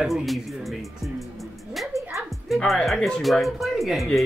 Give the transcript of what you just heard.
That's easy for me. Really? All right, I guess you're right. Play the game. Yeah.